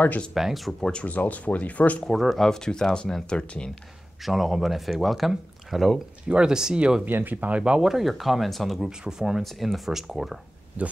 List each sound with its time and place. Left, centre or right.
0.3 s speech: centre
0.7 s speech: centre
1.0 s speech: left
2.0 s speech: centre
4.2 s speech: centre
6.2 s speech: centre
7.1 s speech: right
7.3 s speech: right
7.8 s speech: centre
9.0 s speech: centre
9.4 s speech: centre
10.8 s speech: right